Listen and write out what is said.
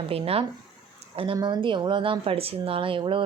அப்படின்னா, நம்ம வந்து எவ்வளோ தான் படிச்சிருந்தாலும், எவ்வளோ.